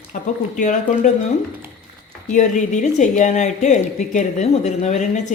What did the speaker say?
അപ്പോൾ കുട്ടികളെ കൊണ്ടൊന്നും ഈ ഒരു രീതിയിൽ ചെയ്യാനായിട്ട് ഏൽപ്പിക്കരുത്, മുതിർന്നവരെന്നെ.